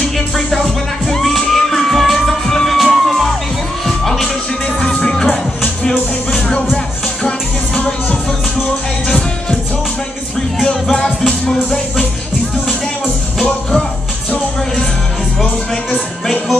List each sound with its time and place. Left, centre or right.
1.0 s music: centre
5.0 s music: centre
10.6 s music: centre
13.4 s music: centre